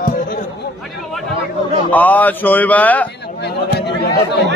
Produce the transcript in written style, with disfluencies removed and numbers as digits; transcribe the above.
आ शोएब है।